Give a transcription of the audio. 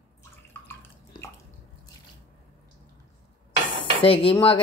Seguimos.